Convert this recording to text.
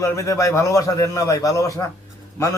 মধ্যে ভাই ভালোবাসা দেন না ভাই, ভালোবাসা মানুষ।